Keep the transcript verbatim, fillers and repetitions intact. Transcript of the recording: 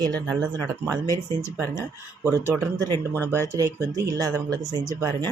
நல்லது நடக்கும். அதுமாரி செஞ்சு பாருங்கள். ஒரு தொடர்ந்து ரெண்டு மூணு பர்த்டேக்கு வந்து இல்லாதவங்களுக்கு செஞ்சு பாருங்கள்.